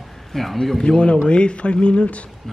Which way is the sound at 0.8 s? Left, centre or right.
Left.